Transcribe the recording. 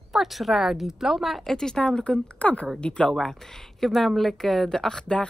Apart raar diploma. Het is namelijk een kankerdiploma. Ik heb namelijk de 8 dagen.